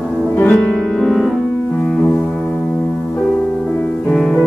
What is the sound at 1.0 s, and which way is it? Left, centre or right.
Piano, centre.